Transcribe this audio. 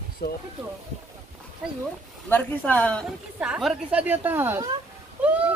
So, Itu sayur. Markisa. Markisa? Markisa di atas.